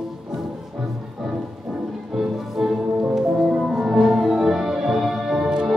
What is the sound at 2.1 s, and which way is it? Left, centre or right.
Music, centre.